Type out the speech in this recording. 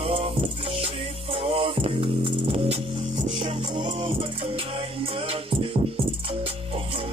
Shape of you. Push and pull like a magnet.